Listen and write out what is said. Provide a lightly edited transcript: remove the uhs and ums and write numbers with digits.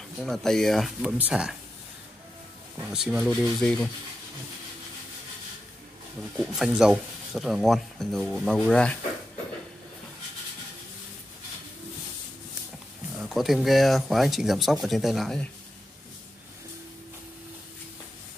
Cũng là tay bấm xả của Shimano Deore luôn. Cụm phanh dầu rất là ngon, phanh dầu Magura. Có thêm cái khóa hành trình giảm sóc ở trên tay lái này.